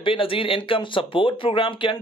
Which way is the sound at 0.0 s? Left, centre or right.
Left.